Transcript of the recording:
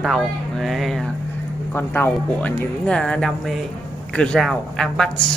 Tàu, con tàu của những đam mê Crown Ambax.